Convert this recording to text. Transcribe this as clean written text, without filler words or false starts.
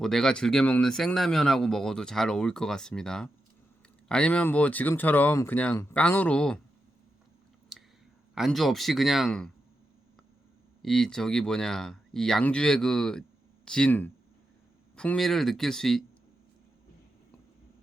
뭐 내가 즐겨 먹는 생라면하고 먹어도 잘 어울릴 것 같습니다. 아니면 뭐 지금처럼 그냥 깡으로 안주 없이 그냥 이 저기 뭐냐 이 양주의 그 진 풍미를 느낄 수.